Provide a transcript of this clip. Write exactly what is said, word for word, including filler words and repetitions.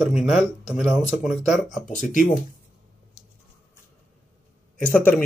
Terminal también la vamos a conectar a positivo. Esta terminal